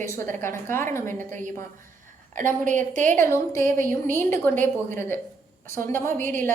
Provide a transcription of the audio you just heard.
பேசுவதற்கான காரணம் என்ன தெரியுமா? நம்முடைய தேடலும் தேவையும் நீண்டு கொண்டே போகிறது. சொந்தமாக வீடு.